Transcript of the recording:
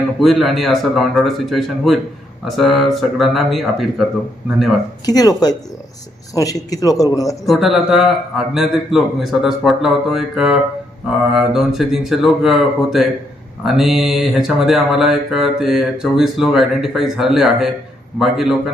होईल आणि असं law and order situation होईल असं सगळ्यांना मी अपील करतो. धन्यवाद. किती लोक आहेत संशयित? किती लोक गुन्हा दाखल? टोटल आता अज्ञातित लोक, मी स्वतः स्पॉटला होतो, एक 200-300 लोक होते आणि ह्याच्यामध्ये आम्हाला एक ते 24 लोक आयडेंटिफाय झाले आहे. बाकी लोकांना.